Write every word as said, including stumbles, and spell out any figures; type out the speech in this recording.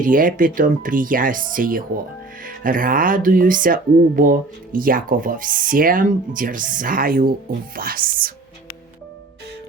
Трепетом приясте Его. Радуюся убо, яко во всем дерзаю в вас.